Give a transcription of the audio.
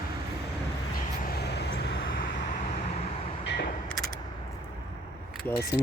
Yasemin.